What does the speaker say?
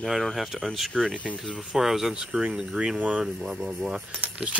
Now I don't have to unscrew anything, because before I was unscrewing the green one and blah blah blah. There's